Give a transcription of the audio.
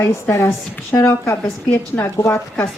Jest teraz szeroka, bezpieczna, gładka.